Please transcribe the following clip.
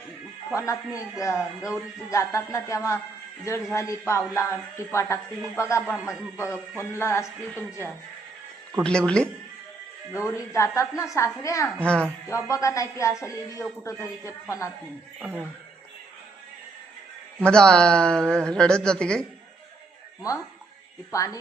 फोनात मी गौरीची जातात ना तेव्हा जड झाली पावला टिपा टाकते ही बघा, फोनला असतील तुमच्या. कुठली कुठली? गौरी जातात ना सासऱ्या, तेव्हा बघा, नाही ती असेल व्हिडिओ कुठं तरी ते फोनात. मग रडत जाते काय? मग ते पाणी.